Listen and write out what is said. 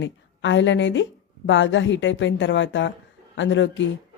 oil అనేది బాగా heat అయిపోయిన తర్వాత అందులోకి